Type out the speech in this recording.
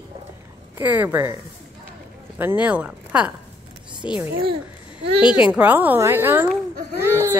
Gerber Vanilla Puff cereal. He can crawl, right, Ronald? It's